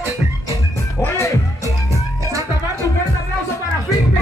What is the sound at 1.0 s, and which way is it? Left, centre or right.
Music, left.